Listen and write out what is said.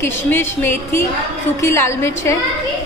किशमिश, मेथी, सूखी लाल मिर्च है।